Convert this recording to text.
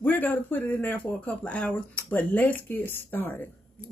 We're going to put it in there for a couple of hours, but let's get started.